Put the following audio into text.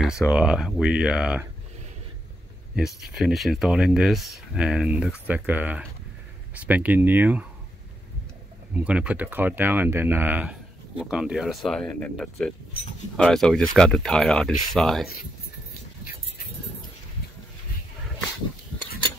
So we is finished installing this and looks like a spanking new. I'm gonna put the car down and then work on the other side, and then that's it. Alright, so we just got the tire on this side.